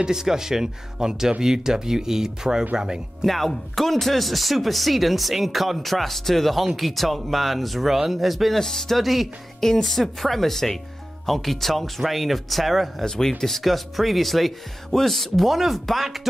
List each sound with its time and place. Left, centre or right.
0.0 s speech: centre
3.3 s speech: centre
8.5 s speech: centre
9.0 s speech: centre
9.6 s speech: centre
13.0 s speech: centre
13.4 s speech: centre